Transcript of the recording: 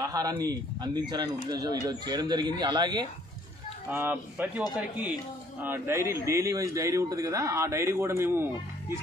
ఆహారాన్ని అందించాలని ఉద్దేశం ఈరోజు చేయడం జరిగింది. అలాగే ప్రతి ఒక్కరికి dairy, daily wise dairy ఉంటుంది కదా, ఆ డైరీ కూడా మేము.